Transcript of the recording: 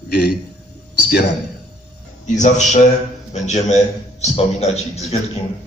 W jej wspieranie. I zawsze będziemy wspominać ich z wielkim